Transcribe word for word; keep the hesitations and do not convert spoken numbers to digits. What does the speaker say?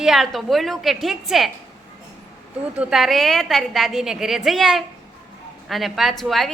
શિયાળ તો બોલ્યું કે ઠીક છે, તું તું તારે તારી દાદીને ઘરે જઈ આવ અને પાછું આવી.